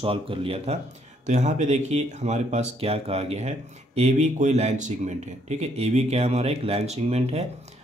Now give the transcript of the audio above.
Solve कर लिया था। तो यहाँ पे देखिए हमारे पास क्या कहा गया है, AB कोई लाइन सेगमेंट है, ठीक है। AB क्या हमारा एक लाइन सेगमेंट है।